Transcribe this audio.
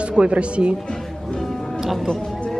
В России. А то.